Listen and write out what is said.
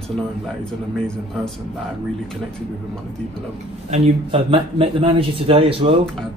To know him, like, he's an amazing person. Like, I really connected with him on a deeper level. And you met the manager today as well? I